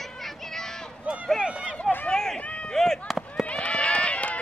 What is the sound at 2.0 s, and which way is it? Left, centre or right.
Run, centre.